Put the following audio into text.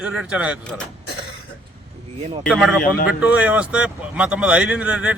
ಇದು ರೇಟ್ ಚೆನ್ನಾಗೈತೆ ಸರ್. ಏನು ಮಾಡಬೇಕು ಒಂದು ಬಿಟ್ಟು ವ್ಯವಸ್ಥೆ ಮತ್ತು ಐಲಿನ ರೇಟ್.